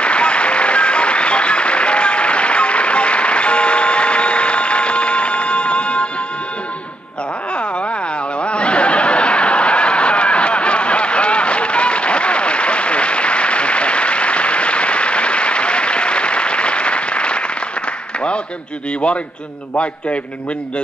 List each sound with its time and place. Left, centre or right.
0.0 s applause: left
8.4 s snicker: left